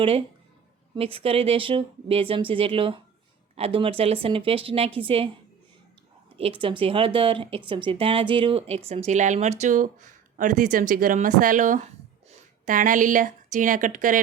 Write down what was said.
જોડે મિક્સ કરી દઈશું. 2 ચમચી જેટલો આદુ મરચાં લસણની પેસ્ટ નાખી છે. 1 ચમચી હળદર, 1 ચમચી ધાણા જીરું, 1 ચમચી લાલ મરચું, અડધી ચમચી ગરમ મસાલો, ધાણા લીલા ઝીણા કટ કરેલા.